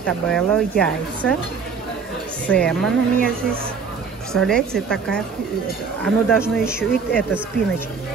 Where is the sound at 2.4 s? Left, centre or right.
Centre.